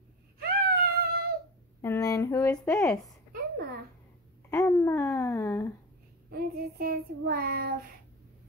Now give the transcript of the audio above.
Hi. And then who is this? Emma. Emma. And this is Wolf.